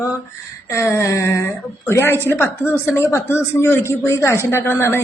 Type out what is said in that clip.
ഒരാഴ്ചയിൽ 10 ദിവസം ഉണ്ടെങ്കിൽ 10 ദിവസം ജോലിക്ക് പോയി കാശുണ്ടാക്കണം എന്നാണ്.